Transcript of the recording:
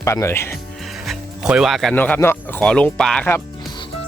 ปานไหน ค่อยว่ากันเนาะครับเนาะขอลงป่าครับ